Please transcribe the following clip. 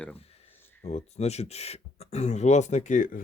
От, значить, власники.